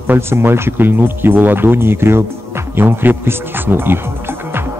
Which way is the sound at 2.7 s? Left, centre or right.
Right.